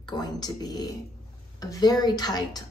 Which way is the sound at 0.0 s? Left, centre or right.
Centre.